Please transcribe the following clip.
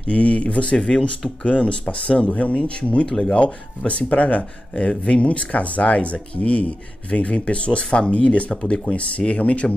E você vê uns tucanos passando, realmente muito legal. Assim, vem muitos casais aqui, vem pessoas, famílias para poder conhecer. Realmente é